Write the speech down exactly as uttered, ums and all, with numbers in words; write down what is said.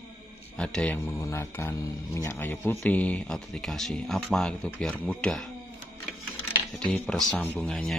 Ada yang menggunakan minyak kayu putih atau dikasih apa gitu biar mudah. Jadi persambungannya.